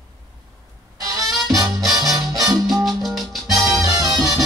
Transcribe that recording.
(no speech)